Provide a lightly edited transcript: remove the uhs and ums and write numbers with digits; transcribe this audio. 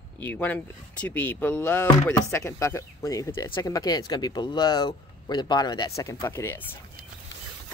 You want them to be below where the second bucket, when you put the second bucket in, it's going to be below where the bottom of that second bucket is.